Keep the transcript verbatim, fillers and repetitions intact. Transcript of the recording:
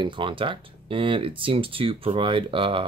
Contact, and it seems to provide uh,